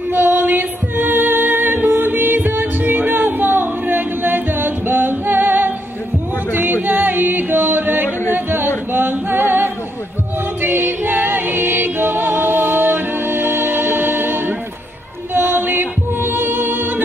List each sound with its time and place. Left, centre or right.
0.1 s music: right
8.3 s singing: right
10.6 s music: right